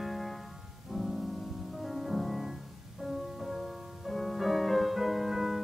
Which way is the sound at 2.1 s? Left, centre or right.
Centre.